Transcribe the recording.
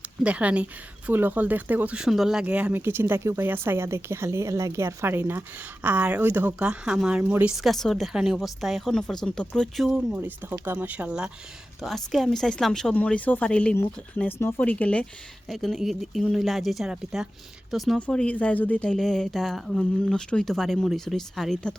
দেখরানি ফুল অকল দেখতে কত সুন্দর লাগে। আমি কিচেন থাকি উবাইয়া চাইয়া দেখি খালি, এর লাগি আর পারি না। আর ওই দেখউক্কা আমার মরিচ গাছর দেখরানি অবস্থা, এখনো পর্যন্ত প্রচুর মরিচ দেখউক্কা মাশাআল্লাহ। তো আজকে আমি চাইছিলাম সব মরিচও পারিলিমু, এখানে স্নো পড়ি গেলে, এখানে ইগুন অইলা আজি চারা পিতা। তো স্নো পড়ি যায় যদি তাইলে এটা নষ্ট অইতো পারে মরিচ উরিচ। আর এটা তো